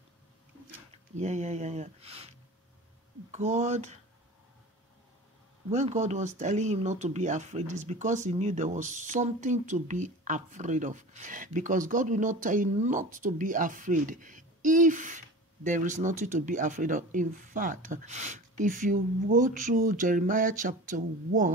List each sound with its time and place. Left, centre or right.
1.1 s speech: right
5.7 s speech: right